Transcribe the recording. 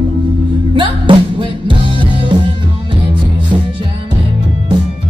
Non, ouais, non, mais ouais, non, mais tu sais jamais.